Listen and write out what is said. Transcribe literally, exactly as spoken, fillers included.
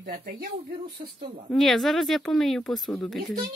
Ребята, я уберу со стола. Ні, зараз я помию посуду. Ніхто. Підожди.